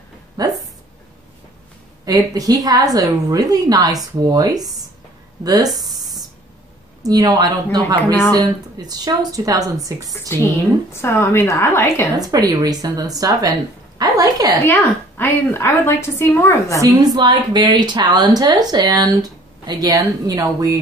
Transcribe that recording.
He has a really nice voice. This, you know, I don't know how recent. It shows 2016. So, I mean, I like it. That's pretty recent and stuff, and I like it. Yeah, I would like to see more of them. Seems like very talented, and again, you know, we